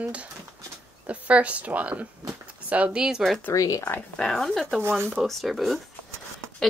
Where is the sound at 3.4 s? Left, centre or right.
Left.